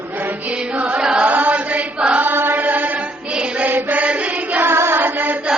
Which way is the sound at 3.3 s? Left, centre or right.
Centre.